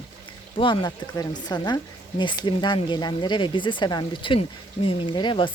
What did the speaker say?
Bu anlattıklarım sana, neslimden gelenlere ve bizi seven bütün müminlere.